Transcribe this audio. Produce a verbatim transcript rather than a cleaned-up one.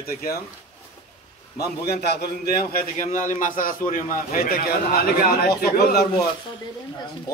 Hayit akam, man bo'lgan taqdirimda ham Hayit akamdan haligi maslahat so'rayman. Hayit akani haligi oqsoqollar bor.